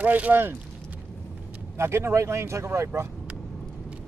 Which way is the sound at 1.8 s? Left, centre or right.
Right.